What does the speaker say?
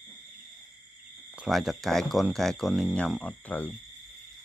ខ្លាចតែកែកុន កែកុននេះញ៉ាំអត់ត្រូវ។